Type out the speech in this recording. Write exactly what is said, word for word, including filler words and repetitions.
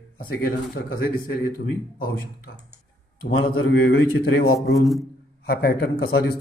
असे केल्यानंतर कसे दिसेल हे तुम्ही पाहू शकता. तुम्हाला जर वेगळी चित्रे वापरून हा पॅटर्न कसा दिसतो.